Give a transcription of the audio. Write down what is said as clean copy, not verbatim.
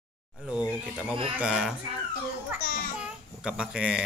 Halo, kita mau buka. Buka paket.